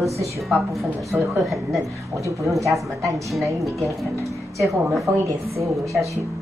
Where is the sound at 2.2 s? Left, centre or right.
Right.